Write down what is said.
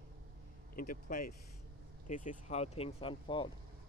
into place. This is how things unfold.